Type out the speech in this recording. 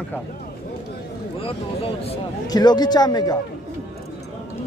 Килоги чанд мега?